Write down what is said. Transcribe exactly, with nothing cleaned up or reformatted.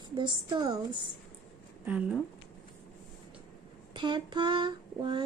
The stalls. Lalu? Peppa.